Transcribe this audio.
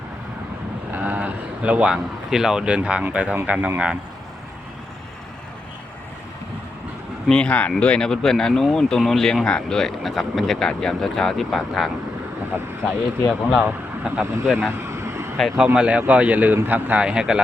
ระหว่างที่เราเดินทางไปทำการทำงาน มีห่านด้วยนะเพื่อนๆนะนู้นตรงนู้นเลี้ยงห่านด้วยนะครับบรรยากาศยามเช้าๆที่ปากทางนะครับสายเอเชียของเรานะครับเพื่อนๆนะ ใครเข้ามาแล้วก็อย่าลืมทักทายให้กำลัง